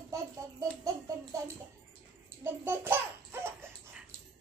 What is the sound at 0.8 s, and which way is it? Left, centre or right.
Music, centre.